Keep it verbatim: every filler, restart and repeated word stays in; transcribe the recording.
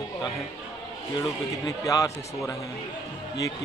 सकता है। पेड़ों पे कितने प्यार से सो रहे हैं। ये।